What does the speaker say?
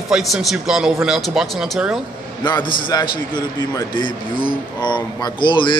Fight since you've gone over now to Boxing Ontario? No, this is actually going to be my debut. My goal